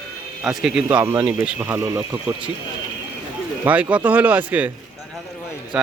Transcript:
আজকে কিন্তু আমদানি বেশ ভালো লক্ষ্য করছি। ভাই, কত হলো আজকে?